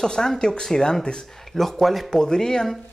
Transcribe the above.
Esos antioxidantes, los cuales podrían